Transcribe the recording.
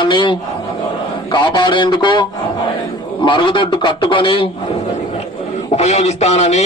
కాపాడేందుకు మరుగుదొడ్డు కట్టుకొని ఉపయోగిస్తానని.